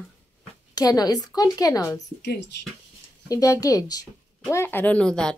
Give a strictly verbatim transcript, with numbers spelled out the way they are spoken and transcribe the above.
kennel. It's called kennels. Cage. In their cage. Why? I don't know that.